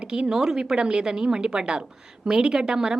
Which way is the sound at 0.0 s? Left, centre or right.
Right.